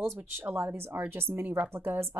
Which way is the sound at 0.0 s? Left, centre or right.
Right.